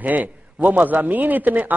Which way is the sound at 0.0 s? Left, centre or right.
Right.